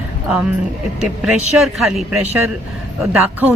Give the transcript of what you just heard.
ते प्रेशर खाली प्रेशर दाखवून.